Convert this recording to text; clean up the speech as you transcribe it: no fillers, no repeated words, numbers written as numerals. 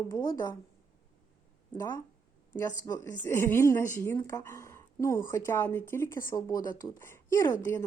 Свобода, да? Я вільна жінка. Ну, хоча не тільки свобода тут, і родина.